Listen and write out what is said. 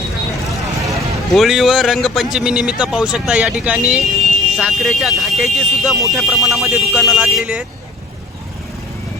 होळी व रंगपंचमी निमित्त पाहू शकता, या ठिकाणी साखरेच्या घाट्याचे सुद्धा मोठ्या प्रमाणामध्ये दुकानं लागलेली आहेत.